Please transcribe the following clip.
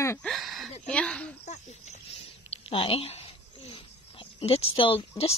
Yeah. Ay. That's still just.